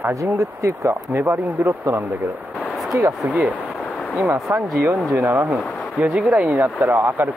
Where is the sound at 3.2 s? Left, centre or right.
Right.